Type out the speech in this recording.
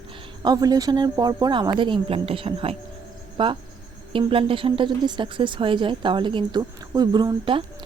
ওভুলেশনের পর পর আমাদের ইমপ্লান্টেশন হয়, বা ইমপ্লান্টেশনটা যদি সাকসেস হয়ে যায় তাহলে কিন্তু ওই ভ্রূণটা।